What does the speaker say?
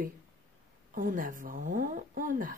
En avant, en arrière.